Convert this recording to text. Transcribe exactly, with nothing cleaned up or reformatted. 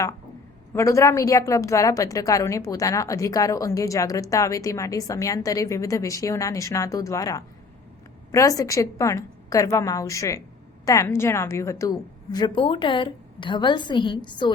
Vadodara media club દ્વારા પત્રકારોને પોતાના અધિકારો અંગે જાગૃતતા આવે તે માટે સમયાંતરે વિવિધ વિષયોના નિષ્ણાતો દ્વારા પ્રશિક્ષિત પણ કરવામાં આવશે તેમ જણાવ્યું હતું. રિપોર્ટર ધવલસિંહ.